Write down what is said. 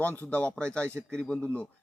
सुद्धा वापरायचा आहे शेतकरी बंधूंनो.